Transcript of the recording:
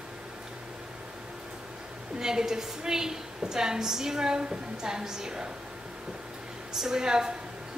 Negative 3 times 0 and times 0. So we have